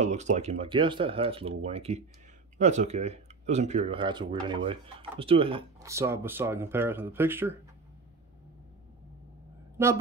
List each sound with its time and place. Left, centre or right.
0.0 s speech: right; by 7.5 s centre